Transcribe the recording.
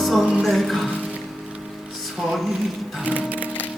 내가 서 있다.